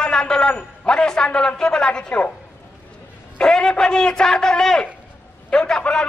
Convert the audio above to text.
आन्दोलन, मधेस आन्दोलन के को लागि थियो? फेरि पनि चार दलले एउटा प्रधान।